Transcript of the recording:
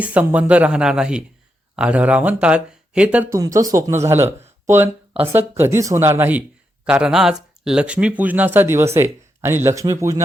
संबंध राहणार नाही. आढळराव म्हणतात, हे तर तुमचं स्वप्न झालं, पण असं कधीच होणार नाही, कारण आज लक्ष्मीपूजनाचा दिवस आहे आणि लक्ष्मीपूजना.